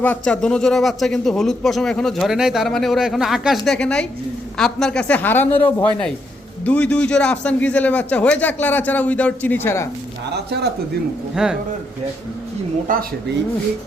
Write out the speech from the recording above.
বাচ্চা, দোনো জোড়া বাচ্চা কিন্তু হলুদ পশম এখনো ঝরে নাই, তার মানে ওরা এখনো আকাশ দেখে নাই। আপনার কাছে হারানোরও ভয় নাই। দুই দুই জোড়া আফসান গ্রিজেলের বাচ্চা হয়ে যাক লাড়া ছাড়া, উইদাউট চিনি ছাড়া। নাড়াচাড়া তো দিমু। হ্যাঁ। কবুতরের দেখ কি মোটা শেপ এই।